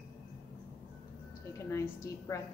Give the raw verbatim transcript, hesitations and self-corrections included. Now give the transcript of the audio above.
Take a nice deep breath.